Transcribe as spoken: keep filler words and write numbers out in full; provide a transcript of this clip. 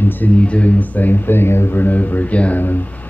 Continue doing the same thing over and over again. And.